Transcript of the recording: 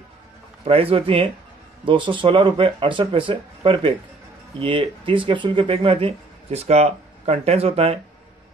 Price होती है 216 रुपये 68 पैसे पर पैक। ये 30 कैप्सूल के पैक में आती है, जिसका कंटेंट्स होता है।